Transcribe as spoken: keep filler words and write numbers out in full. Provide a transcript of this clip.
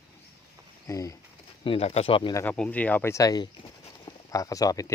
นี่ นี่แหละกระสอบนี่แหละครับ ผมที่เอาไปใส่ ผากระสอบไปเต็ม